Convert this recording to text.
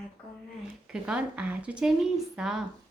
달콤해. 그건 아주 재미있어.